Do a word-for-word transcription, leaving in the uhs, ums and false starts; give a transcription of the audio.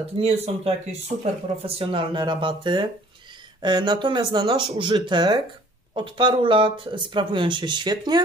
Nie są to jakieś super profesjonalne rabaty. Natomiast na nasz użytek od paru lat sprawują się świetnie.